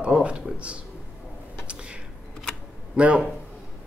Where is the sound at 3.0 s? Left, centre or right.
Right.